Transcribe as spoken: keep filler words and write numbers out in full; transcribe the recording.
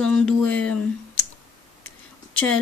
Sono due, c'è.